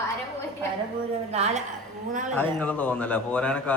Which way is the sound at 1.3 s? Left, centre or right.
Right.